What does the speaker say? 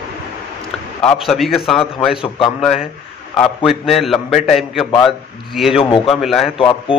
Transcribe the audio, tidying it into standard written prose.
आप सभी के साथ हमारी शुभकामनाएं हैं। आपको इतने लंबे टाइम के बाद ये जो मौका मिला है तो आपको।